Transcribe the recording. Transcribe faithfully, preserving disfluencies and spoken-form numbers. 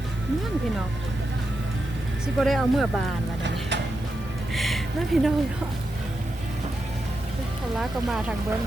นั่นพี่น้อง สิบ่ได้เอาเมื่อบานละเนี่ย นะพี่น้องเนาะ คำลาก็มาทางเบื้อง